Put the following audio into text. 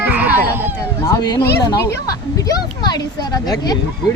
ಹಾಳಾಗತ್ತೆ ಅಲ್ವಾ? ನಾವೇನು ಇಲ್ಲ, ವಿಡಿಯೋ ಆಫ್ ಮಾಡಿ ಸರ್ ಅದಕ್ಕೆ.